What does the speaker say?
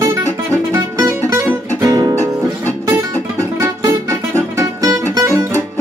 (no speech)